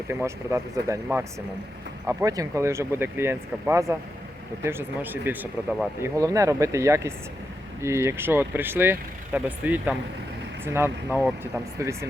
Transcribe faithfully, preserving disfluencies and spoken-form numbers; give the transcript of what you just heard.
Ти можеш продати за день максимум. А потім, коли вже буде клієнтська база, то ти вже зможеш і більше продавати. І головне — робити якість. І якщо от прийшли, в тебе стоїть там ціна на опті там сто вісімдесят.